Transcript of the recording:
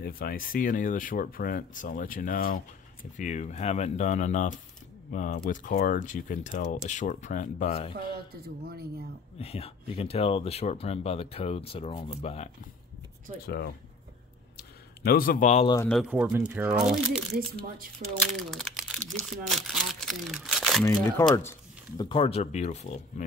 If I see any of the short prints, I'll let you know. If you haven't done enough with cards, you can tell a short print by... This product is running out. Yeah, you can tell the short print by the codes that are on the back. Like, so, no Zavala, no Corbin Carroll. How is it this much for only like this amount of packs? And I mean, the cards are beautiful. I mean,